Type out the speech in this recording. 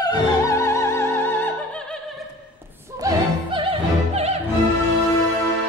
(no speech)